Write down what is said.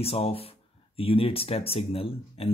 Of unit step signal and